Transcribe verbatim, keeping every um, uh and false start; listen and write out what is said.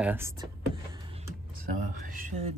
So I should.